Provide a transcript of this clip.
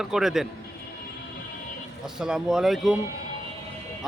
করে দেন। আসসালামু আলাইকুম।